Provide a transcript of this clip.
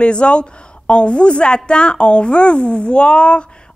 Les autres. On vous attend, on veut vous voir.